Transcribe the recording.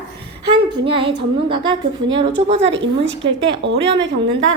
한 분야의 전문가가 그 분야로 초보자를 입문시킬 때 어려움을 겪는다.